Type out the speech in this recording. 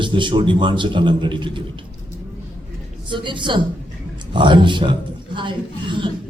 The show demands it and I'm ready to give it. Sudeep sir. Ayesha. Hi.